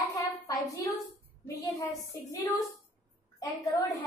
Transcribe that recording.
Lakh have 5 zeros, million has 6 zeros, and crore.